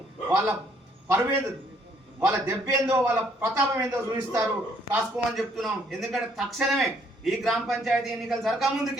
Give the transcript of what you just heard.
వాళ్ళ పరువేదో, వాళ్ళ దెబ్బేందో, వాళ్ళ ప్రతాపం ఏందో చూపిస్తారు. కాసుకోమని చెప్తున్నాం. ఎందుకంటే తక్షణమే ఈ గ్రామ పంచాయతీ ఎన్నికలు జరగముందుకే.